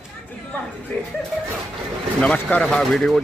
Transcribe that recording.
नमस्कार, हा व्हिडिओ.